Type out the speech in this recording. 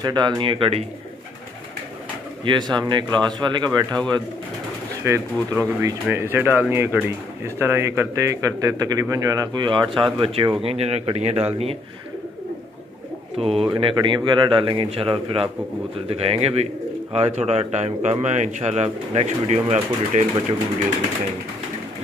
से डालनी है कड़ी। ये सामने क्रॉस वाले का बैठा हुआ है सफ़ेद कबूतरों के बीच में, इसे डालनी है कड़ी। इस तरह ये करते करते तकरीबन जो है ना कोई 8-7 बच्चे हो गए जिन्हें कड़ियाँ डालनी है। तो इन्हें कड़ियाँ वगैरह डालेंगे इंशाल्लाह, फिर आपको कबूतर दिखाएंगे भी। आज थोड़ा टाइम कम है, इंशाल्लाह नेक्स्ट वीडियो में आपको डिटेल बच्चों की वीडियो दिखाएंगे।